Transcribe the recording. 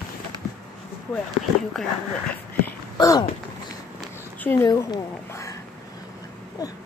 Where are you gonna live? Ugh. Your new home.